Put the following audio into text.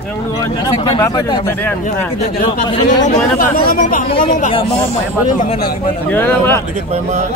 Yang diwawancara bukan Bapak, jangan kepedean. Nah, gimana Pak? Mau ngomong Pak, mau ngomong Pak. Ya, mau ngomong. Gimana? Gimana Pak? Dikit Pak Ema.